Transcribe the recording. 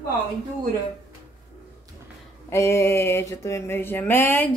Bom, e dura. Já tomei meus remédios.